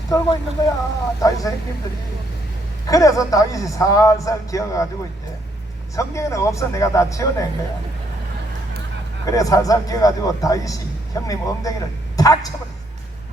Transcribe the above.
떨고 있는 거야, 다윗의 형님들이. 그래서 다윗이 살살 기어가지고 이제 성경에는 없어, 내가 다 지어낸 거야. 그래 살살 기어가지고 다윗이 형님 엉덩이를 탁 쳐버렸어.